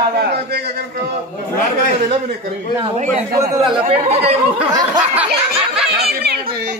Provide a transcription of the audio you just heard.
पूरा लपेट के गई।